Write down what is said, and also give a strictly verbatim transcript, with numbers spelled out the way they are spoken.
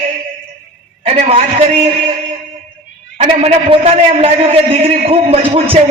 એને વાત કરી અને મને પોતાને એમ લાગ્યું કે દીકરી ખૂબ મજબૂત છે.